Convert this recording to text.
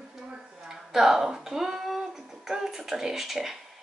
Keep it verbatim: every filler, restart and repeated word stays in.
Tak, co tady ještě?